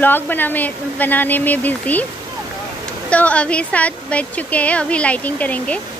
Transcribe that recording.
Vlog बनाने में busy. तो अभी 7 बज चुके हैं, अभी लाइटिंग करेंगे।